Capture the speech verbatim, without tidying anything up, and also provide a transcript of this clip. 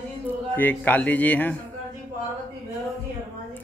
ये काली जी हैं।